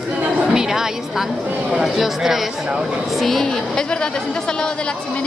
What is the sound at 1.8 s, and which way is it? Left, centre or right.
A woman's voice, centre.